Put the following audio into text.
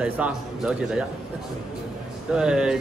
第三，兩次第一，都係。